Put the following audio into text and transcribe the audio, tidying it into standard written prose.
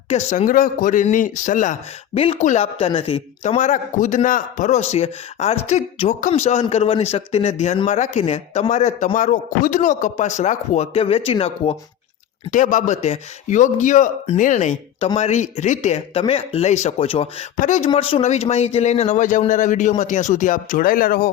કે સંગ્રહખોરીની સલાહ બિલકુલ આપતા નથી. તમારા ખુદના ભરોસે આર્થિક જોખમ સહન કરવાની શક્તિને ધ્યાનમાં રાખીને તમારે તમારો ખુદનો કપાસ રાખવો કે વેચી નાખવો તે બાબતે યોગ્ય નિર્ણય તમારી રીતે તમે લઈ શકો છો. ફરી જ મળશું નવી જ માહિતી લઈને નવા જ આવનારા વિડીયોમાં. ત્યાં સુધી આપ જોડાયેલા રહો.